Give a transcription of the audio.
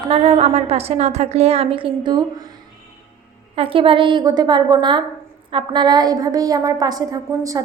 আপনারা আমার পাশে না থাকলে আমি কিন্তু একেবারেই এগোতে পারবো না। আপনারা এভাবেই আমার পাশে থাকুন।